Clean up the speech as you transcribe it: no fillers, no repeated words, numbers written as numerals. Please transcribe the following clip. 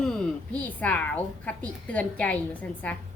พี่สาวคติเตือนใจว่าซั่นซะ.